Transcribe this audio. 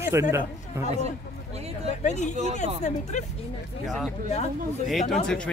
Sender. Wenn ich ihn jetzt nicht mehr trifft. Ja. Nee, tun Sie.